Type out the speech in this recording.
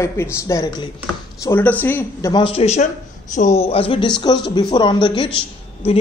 Pins directly. So let us see demonstration. So as we discussed before on the kits, we